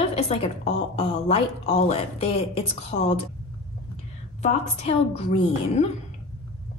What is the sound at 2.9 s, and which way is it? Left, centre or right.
Speech, left.